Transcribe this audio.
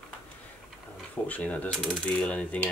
Unfortunately, that doesn't reveal anything